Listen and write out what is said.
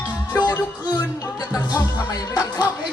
ดูทุกคืน มึงจะตะคอกทำไมไม่ ตะคอกให้